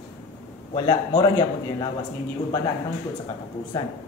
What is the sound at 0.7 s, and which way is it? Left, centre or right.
Speech, centre.